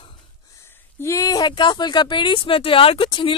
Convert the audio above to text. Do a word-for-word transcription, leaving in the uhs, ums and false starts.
ये है काफल का पेड़, इसमें तो यार कुछ नहीं।